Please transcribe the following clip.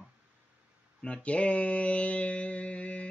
No ces.